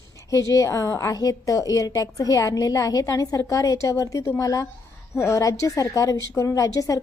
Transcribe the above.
हे जे आहेत एअरटॅगचं हे आणलेलं आहेत आणि सरकार याच्यावरती तुम्हाला राज्य सरकार, विशेष करून राज्य सरकार.